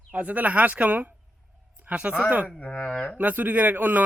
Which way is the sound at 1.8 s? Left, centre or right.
Right.